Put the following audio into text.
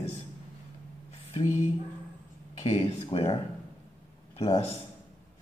Is 3k square plus